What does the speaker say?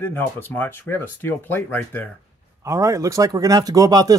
Didn't help us much. We have a steel plate right there. All right, looks like we're gonna have to go about this.